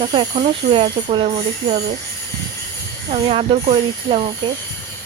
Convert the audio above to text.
দেখো এখনও শুয়ে আছে কোলের মধ্যে, কীভাবে আমি আদর করে দিচ্ছিলাম ওকে।